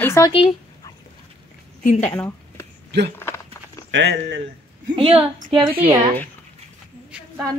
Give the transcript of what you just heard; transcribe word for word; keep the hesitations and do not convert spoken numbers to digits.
Iso iki dientekno. Elel. Ayo, diawiti ya.